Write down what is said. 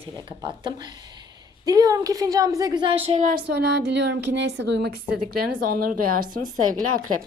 Ile kapattım. Diliyorum ki fincan bize güzel şeyler söyler. Diliyorum ki neyse duymak istedikleriniz onları duyarsınız sevgili akrep.